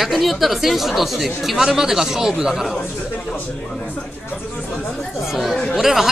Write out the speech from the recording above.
逆に言ったら選手として決まるまでが勝負だから。そう。俺ら。